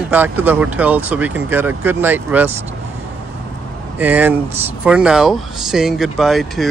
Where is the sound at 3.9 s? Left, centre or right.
Centre.